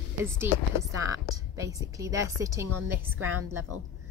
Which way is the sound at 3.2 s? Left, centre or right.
Right.